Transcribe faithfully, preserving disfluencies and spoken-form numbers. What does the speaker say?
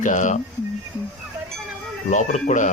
ఇంకా లోపలికి కూడా.